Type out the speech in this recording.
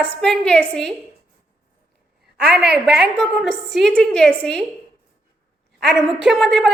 Suspend చేసి, ఆయన bank అకౌంట్లు సీజింగ్ చేసి, ఆయన ముఖ్యమంత్రి పదవి.